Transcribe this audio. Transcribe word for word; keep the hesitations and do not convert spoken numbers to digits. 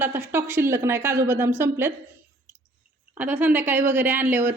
आता स्टॉक शिल्लक नाही, काजू बदाम संपलेत. आता संध्याकाळी वगैरे आणल्यावर.